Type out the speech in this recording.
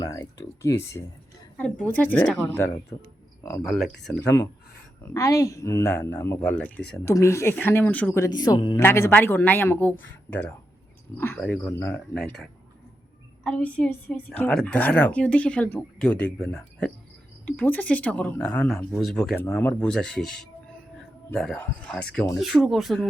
না একটু কি হয়েছে? আরে বোঝার চেষ্টা করো। দাঁড়াও তো, আমার ভাল লাগতেছে না, থামো। আরে না না, আমার ভাল লাগতেছে না। তুমি এখানে এমন শুরু করে দিছো, না। লাগে যে বাড়ি ঘর নাই আমাকে। দাঁড়াও, বাড়ি ঘর না নাই থাক। আর হইছে হইছে হইছে, কেউ আরে দাঁড়াও। কেউ দেখে ফেলবো। কেউ দেখবে না। হ্যাঁ। একটু বোঝার চেষ্টা করো। না না, বুঝবো কেন, আমার বোঝা শেষ। দাঁড়াও, আজকে অনেক কি শুরু করছো তুমি?